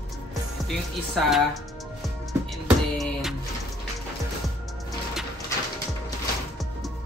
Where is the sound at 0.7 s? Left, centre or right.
Centre.